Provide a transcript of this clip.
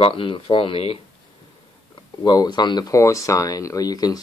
Button for me. Well, it's on the pause sign, or you can.